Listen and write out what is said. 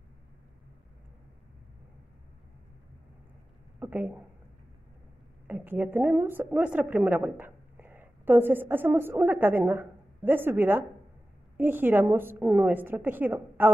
Ok, aquí ya tenemos nuestra primera vuelta. Entonces hacemos una cadena de subida y giramos nuestro tejido.